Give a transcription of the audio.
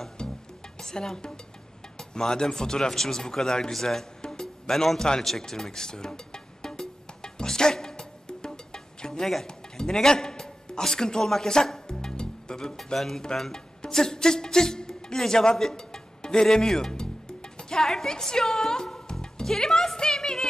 Selam. Madem fotoğrafçımız bu kadar güzel, ben 10 tane çektirmek istiyorum. Asker! Kendine gel, kendine gel. Askıntı olmak yasak. Ben... Sus, sus, sus. Bir de cevap veremiyor. Kerpiç yok. Kerim Asteğmen'im.